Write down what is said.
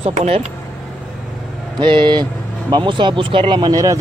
A poner, vamos a buscar la manera.